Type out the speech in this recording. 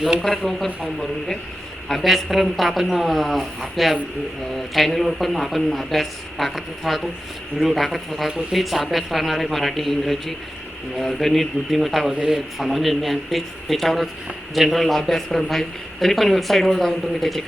लवकरात लवकर फॉर्म भरून घ्या. अभ्यासक्रम तर आपण आपल्या चॅनलवर पण आपण अभ्यास टाकतच राहतो, व्हिडिओ टाकत राहतो. तेच अभ्यास राहणार आहे. मराठी, इंग्रजी, गणित, बुद्धिमत्ता वगैरे, सामान्य ज्ञान, तेच त्याच्यावरच जनरल अभ्यासक्रम राहील. तरी पण वेबसाईटवर जाऊन तुम्ही त्याचे.